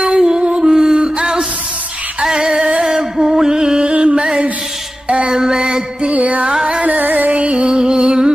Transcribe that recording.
هم أصحاب المشأمة عليهم.